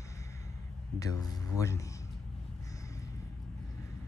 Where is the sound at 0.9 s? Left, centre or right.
Centre.